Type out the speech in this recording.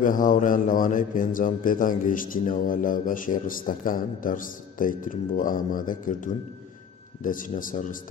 هاوڕێیان، لەوانەی پێنجەم پێتان گەیشتینەوە لە بەشی ڕستەکان، دەرستەی ترم بۆ ئامادە کردوون. دەچینە سەر ڕستە.